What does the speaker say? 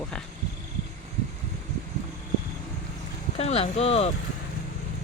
ค่ะ ข้างหลังก็